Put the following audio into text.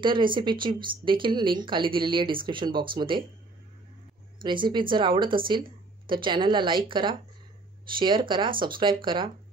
इतर रेसिपीची देखील लिंक खाली दिलेली आहे डिस्क्रिप्शन बॉक्समध्ये. रेसिपी जर आवडत असेल तर चॅनलला लाईक करा, शेअर करा, सबस्क्राईब करा.